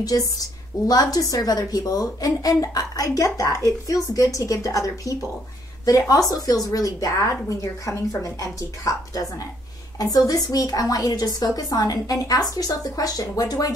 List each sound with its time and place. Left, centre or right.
0.0 s a woman's voice: left